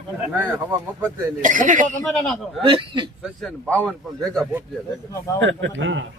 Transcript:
નહીં, હવા મફતે નહીં. 652 પણ ભેગા પોપિયા ભેગા.